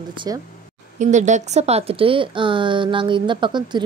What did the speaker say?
இருந்துச்சு. இந்த டக்ஸை பார்த்துட்டு நாங்கள் இந்த பக்கம் திரும்பி.